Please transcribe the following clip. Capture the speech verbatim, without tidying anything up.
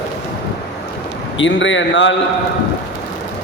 இன்றைய நாள்.